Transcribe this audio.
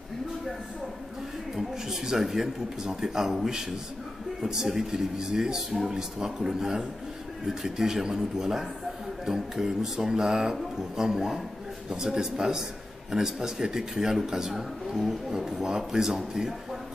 Donc, je suis à Vienne pour présenter Our Wishes, notre série télévisée sur l'histoire coloniale, le traité germano-douala. Donc, nous sommes là pour un mois dans cet espace, un espace qui a été créé à l'occasion pour pouvoir présenter.